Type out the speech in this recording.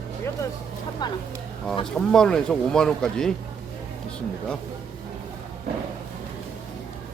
이거 3만 원. 아, 3만 원에서 5만 원까지 있습니다.